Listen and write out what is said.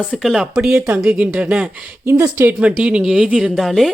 காசுகள் அப்படியே தங்குகின்றன. இந்த ஸ்டேட்மெண்ட்டையும் நீங்கள் எழுதியிருந்தாலே.